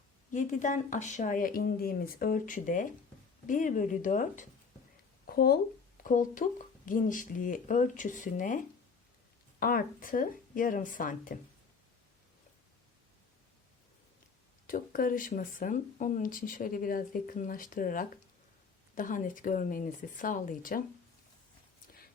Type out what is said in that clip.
7'den aşağıya indiğimiz ölçüde 1/4 koltuk genişliği ölçüsüne artı yarım santim. Çok karışmasın. Onun için şöyle biraz yakınlaştırarak daha net görmenizi sağlayacağım.